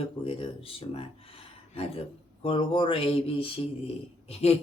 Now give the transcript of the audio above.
미역국에도 주지만 아주 골고루 ABCD.